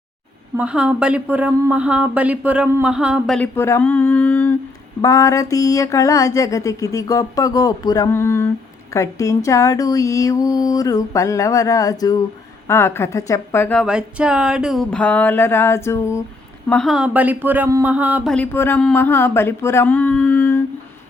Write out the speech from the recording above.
మహాబలిపురం మహాబలిపురం మహాబలిపురం, భారతీయ కళా జగతికిది గొప్ప గోపురం. కట్టించాడు ఈ ఊరు పల్లవరాజు, ఆ కథ చెప్పగా వచ్చాడు బాలరాజు. మహాబలిపురం మహాబలిపురం మహాబలిపురం.